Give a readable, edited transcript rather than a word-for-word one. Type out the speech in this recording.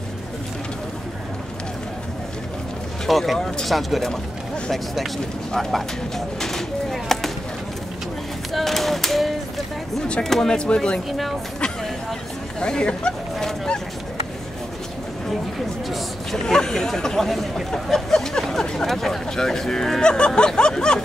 Okay, sounds good, Emma. Thanks. All right, bye. So is the fax Ooh, check the one that's wiggling. Emails? Okay, I'll just use that. Right here. I don't know the fax number. Yeah, you can just get it to call him and get the fax. Okay. Checks here.